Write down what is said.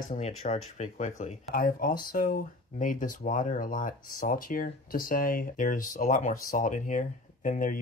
It charged pretty quickly. I have also made this water a lot saltier, to say. There's a lot more salt in here than there